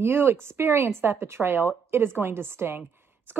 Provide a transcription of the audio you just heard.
You experience that betrayal, it is going to sting. It's